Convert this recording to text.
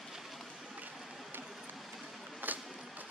(no speech)